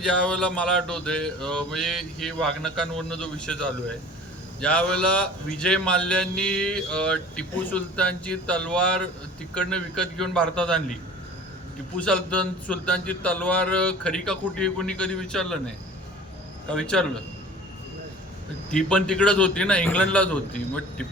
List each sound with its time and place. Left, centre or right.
0.0 s a man's voice: centre
11.9 s a man's voice: centre
16.6 s a man's voice: centre
18.7 s a man's voice: centre